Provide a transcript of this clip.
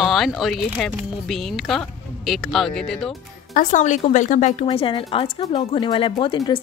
और ये है मुबीन का, एक आगे दे दो। अस्सलाम वालेकुम, welcome back to my channel. आज का व्लॉग होने वाला है बहुत इंटरेस्टिंग।